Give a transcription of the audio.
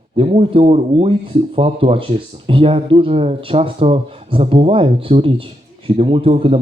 De multe ori uit faptul acesta. Я дуже часто забуваю цю річ. Și de multe ori când